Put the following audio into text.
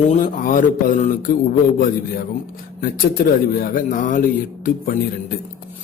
3, 6, 11க்கு உப உபாதிபதியாகவும், நட்சத்திர அதிபதியாக 4, 8, 12.